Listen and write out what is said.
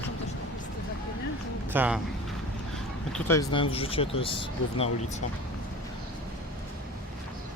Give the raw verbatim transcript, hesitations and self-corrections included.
Są też turysty takie, nie? Tak. No tutaj, znając życie, to jest główna ulica.